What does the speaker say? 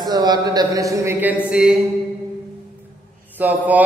So what the definition we can see? So for